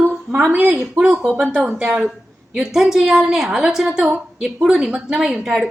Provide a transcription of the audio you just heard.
మా మీద ఎప్పుడూ కోపంతో ఉంటాడు. యుద్ధం చేయాలనే ఆలోచనతో ఎప్పుడూ నిమగ్నమై ఉంటాడు.